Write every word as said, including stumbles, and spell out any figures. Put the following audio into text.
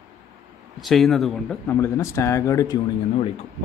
ചെയ്യുന്നത് കൊണ്ട് നമ്മളിതിനെ സ്റ്റാഗേർഡ് ട്യൂണിംഗ് എന്ന് വിളിക്കും.